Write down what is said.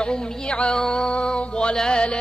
العمي عن ضلالتهم.